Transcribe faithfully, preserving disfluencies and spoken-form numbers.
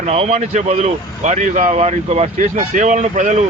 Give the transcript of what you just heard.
అవమానించే బదులు వారి వారి వారు చేసిన సేవలను ప్రజలు.